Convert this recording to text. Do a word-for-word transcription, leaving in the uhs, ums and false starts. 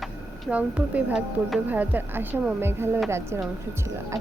রংপুর বিভাগ পূর্বে ভারতের আসাম ও মেঘালয় রাজ্যের অংশ ছিল।